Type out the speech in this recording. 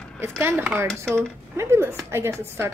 It's kind of hard, so maybe I guess let's start.